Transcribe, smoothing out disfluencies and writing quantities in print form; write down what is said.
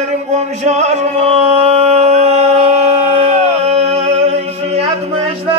Komşu olmuş yatmışlar.